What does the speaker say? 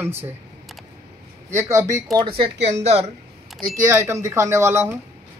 से एक अभी कॉर्ड सेट के अंदर एक ये आइटम दिखाने वाला हूँ।